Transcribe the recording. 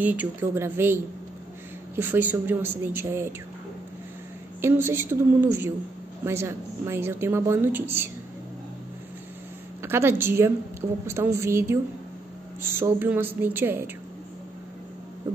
Vídeo que eu gravei, que foi sobre um acidente aéreo. Eu não sei se todo mundo viu, mas eu tenho uma boa notícia. A cada dia eu vou postar um vídeo sobre um acidente aéreo.